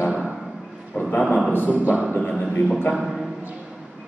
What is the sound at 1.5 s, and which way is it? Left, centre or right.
Speech, left.